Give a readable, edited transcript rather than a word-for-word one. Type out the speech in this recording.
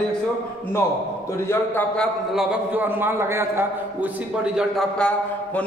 109। तो रिजल्ट आपका लगभग जो अनुमान लगाया था उसी पर रिजल्ट आपका होने।